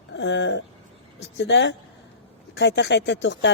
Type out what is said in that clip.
Ustida qayta-qayta to'xtalib.